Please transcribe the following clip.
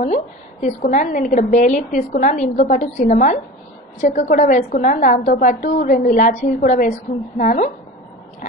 తీసుకున్నాను. నేను ఇక్కడ బే లీఫ్ తీసుకున్నాను, దీంతో పాటు సినమాన్ చెక్క కూడా వేసుకున్నాను, దాంతోపాటు 2 ఇలాచీలు కూడా వేసుకుంటున్నాను.